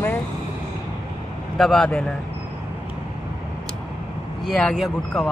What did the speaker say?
में दबा देना है। ये आ गया गुटखा।